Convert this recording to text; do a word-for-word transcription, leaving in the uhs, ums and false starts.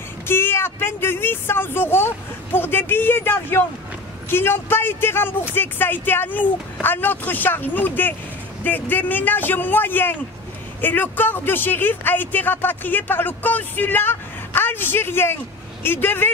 Qui est à peine de huit cents euros pour des billets d'avion qui n'ont pas été remboursés, que ça a été à nous, à notre charge, nous des, des, des ménages moyens. Et le corps de Chérif a été rapatrié par le consulat algérien. Il devait